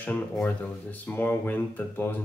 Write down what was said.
Or there's more wind that blows.